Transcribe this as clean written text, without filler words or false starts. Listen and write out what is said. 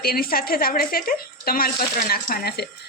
તેની સાથે જ આપણે છે તે તમાલપત્ર નાખવાના છે.